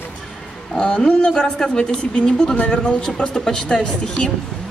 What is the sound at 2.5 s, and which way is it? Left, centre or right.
Speech, left.